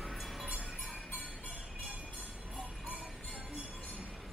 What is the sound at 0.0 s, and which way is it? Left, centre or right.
Music, centre.